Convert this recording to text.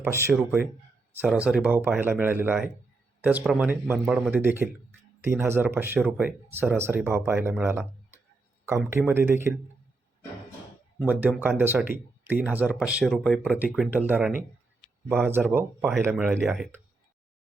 500 रुपये सरासरी भाव पाहायला मिळालेला आहे. त्याचप्रमाणे मनमाडमध्ये देखील 3500 रुपये सरासरी भाव पाहायला मिळाला. कामठीमध्ये देखील मध्यम कांद्यासाठी 3500 रुपये प्रति क्विंटल दराने बाजारभाव पाहायला मिळाले आहेत.